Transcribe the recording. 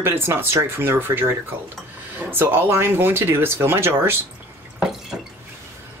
But it's not straight from the refrigerator cold. So all I'm going to do is fill my jars.